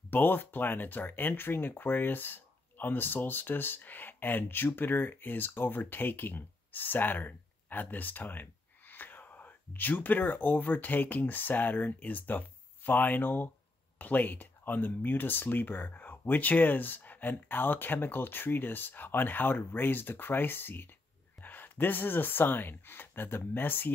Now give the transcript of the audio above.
Both planets are entering Aquarius on the solstice, and Jupiter is overtaking Saturn at this time. Jupiter overtaking Saturn is the final plate on the Mutus Liber, which is an alchemical treatise on how to raise the Christ seed. This is a sign that the